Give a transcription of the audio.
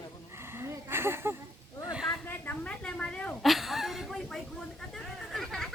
เออตากแดดดำเม็ดเลยมาเร็วเอาไปไปคูณ